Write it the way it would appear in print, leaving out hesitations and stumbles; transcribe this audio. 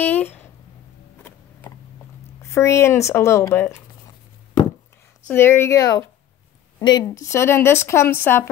Free and a little bit. So there you go. So then this comes separate.